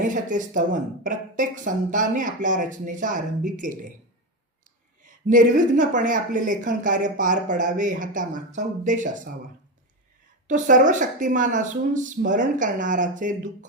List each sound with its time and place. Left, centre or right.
0.0 s a woman's voice: right
5.0 s a woman's voice: right
10.4 s a woman's voice: right